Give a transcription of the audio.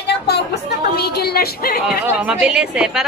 Paubos na, tumigil na siya. Oo, mabilis eh. Para